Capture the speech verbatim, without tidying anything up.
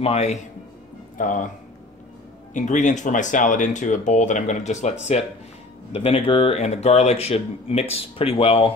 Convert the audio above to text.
My uh, ingredients for my salad into a bowl that I'm gonna just let sit. The vinegar and the garlic should mix pretty well.